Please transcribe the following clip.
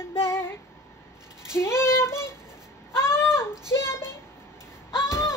Back. Jimmy, oh Jimmy, oh.